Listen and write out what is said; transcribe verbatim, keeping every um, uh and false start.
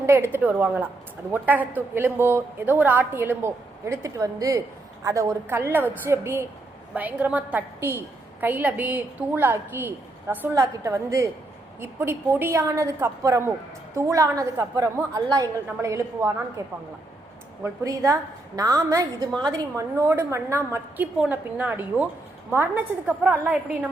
எடுத்துட்டு வருவாங்களாம். அது ஒட்டகத்து எலும்போ ஏதோ ஒரு ஆட்டு எலும்போ எடுத்துட்டு வந்து அதை ஒரு கல்லை வச்சு அப்படியே பயங்கரமாக தட்டி கையில் அப்படியே தூளாக்கி ரசூல்லா கிட்ட வந்து இப்படி பொடியானதுக்கு அப்புறமும் தூளானதுக்கு அப்புறமும் அல்லாஹ் எங்கள் நம்மளை எழுப்புவானான்னு கேட்பாங்களாம். உங்களுக்கு புரியுதா? நாம இது மாதிரி மண்ணோடு மண்ணா மக்கி போன பின்னாடியும் மரணிச்சதுக்கு அப்புறம் அல்லாஹ் எப்படி நம்ம